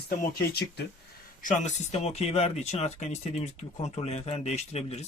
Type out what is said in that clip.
Sistem okey çıktı. Şu anda sistem okey verdiği için artık hani istediğimiz gibi kontrollerini falan değiştirebiliriz.